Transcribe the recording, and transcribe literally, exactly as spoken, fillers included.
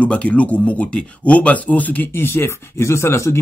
Elobaka eloko moko te. Oyo soki I G F ezosala soki.